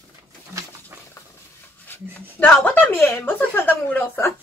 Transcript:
No, vos también, vos sos alta mugrosa.